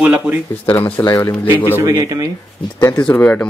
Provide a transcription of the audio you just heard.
कोल्हापुरी। इस तरह में सिलाई वाली मिल जाएगी। 33 रुपए की आइटम है। 33 रुपये आइटम।